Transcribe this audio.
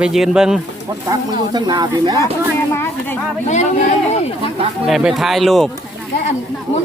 ไปยืนเบิ้ง คนตักมันอยู่ทั้งหน้าพี่แม่ ได้ไปถ่ายรูป ได้อัน